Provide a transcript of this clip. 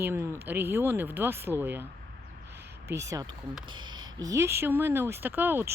Регіони в два слоя. 50-ку. Є ще в мене ось така от.